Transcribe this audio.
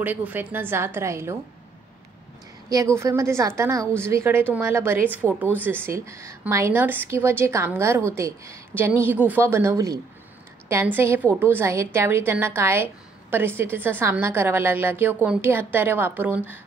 पुढे गुफेतनं जात राहिलो. या गुफेमध्ये जाताना उजवीकडे तुम्हाला बरेच फोटोज दिसतील. मायनर्स किंवा जे कामगार होते ज्यांनी ही गुफा बनवली त्यांचे हे फोटोज आहेत. त्यावेळी त्यांना काय परिस्थितीचा सामना करावा लागला किंवा कोणती हत्यारे वापरून.